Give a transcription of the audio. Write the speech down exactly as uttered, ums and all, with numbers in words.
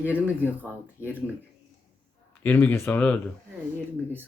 yirmi gün kaldı, yirmi gün. yirmi gün sonra öldü. He, yirmi gün.